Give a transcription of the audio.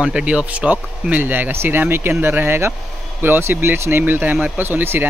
Quantity of stock मिल जाएगा। Ceramic के अंदर रहेगा, ग्लॉसी ब्लेड्स नहीं मिलता है हमारे पास, ओनली।